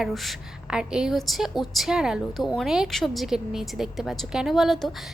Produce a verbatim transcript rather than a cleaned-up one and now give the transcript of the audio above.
ঢ্যাঁড়স, আর এই হচ্ছে উচ্ছে আর আলু। তো অনেক সবজি কেটে নিয়েছি দেখতে পাচ্ছ। কেন বলো তো?